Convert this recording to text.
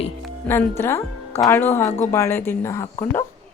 ನಂತರ ಕಾಳು ಹಾಗೂ ಬಾಳೆದಿಂಡನ್ನ ಹಾಕ್ಕೊಂಡು.